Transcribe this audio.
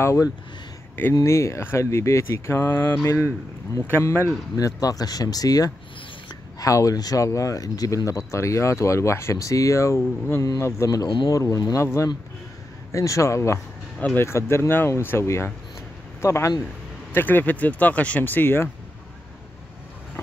أحاول اني اخلي بيتي كامل مكمل من الطاقة الشمسية. حاول ان شاء الله نجيب لنا بطاريات والواح شمسية وننظم الأمور والمنظم ان شاء الله، الله يقدرنا ونسويها. طبعا تكلفة الطاقة الشمسية.